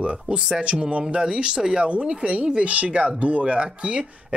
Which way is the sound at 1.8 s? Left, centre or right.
Right.